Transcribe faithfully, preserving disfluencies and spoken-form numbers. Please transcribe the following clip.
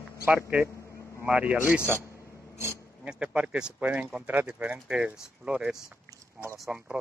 Parque María Luisa. En este parque se pueden encontrar diferentes flores, como lo son rosas.